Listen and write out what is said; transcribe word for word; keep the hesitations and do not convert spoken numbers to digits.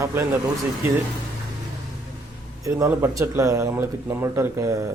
ஷாப்பில் இந்த டூல்ஸ் விற்கிது. இருந்தாலும் பட்ஜெட்டில் நம்மளுக்கு நம்மள்கிட்ட இருக்க.